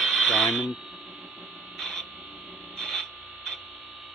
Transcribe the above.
Diamond.